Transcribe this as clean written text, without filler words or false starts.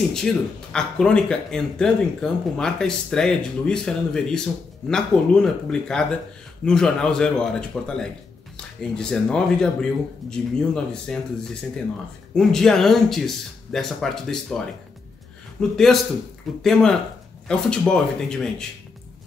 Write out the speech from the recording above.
Sentido, a crônica Entrando em Campo marca a estreia de Luiz Fernando Veríssimo na coluna publicada no jornal Zero Hora de Porto Alegre, em 19 de abril de 1969, um dia antes dessa partida histórica. No texto, o tema é o futebol, evidentemente.